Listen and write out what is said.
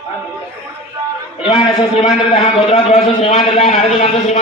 యజమానస్య శ్రీమాన్ గోత్రోద్భవస్య శ్రీమాన్ నారదునంద.